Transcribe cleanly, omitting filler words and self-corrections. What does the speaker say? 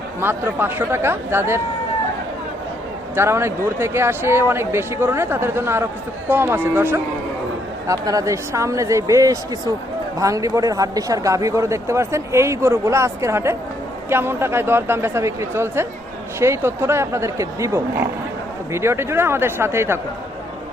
মাত্র 500 টাকা। যারা অনেক দূর থেকে আসে, অনেক বেশি গরু নেয়, তাদের জন্য আরো কিছু কম আছে। দর্শক, আপনারা যে সামনে যে বেশ কিছু ভাঙড়ি বোর্ডের হাড্ডিসার গাভী গরু দেখতে পাচ্ছেন, এই গরুগুলো আজকের হাটে কেমন টাকায় দরদাম বেচা বিক্রি চলছে সেই তথ্যটাই আপনাদেরকে দিব। তো ভিডিওটি জুড়ে আমাদের সাথেই থাকুন।